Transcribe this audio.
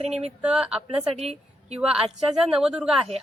निमित्त आपल्यासाठी किंवा आजच्या ज्या नवदुर्गा आहे.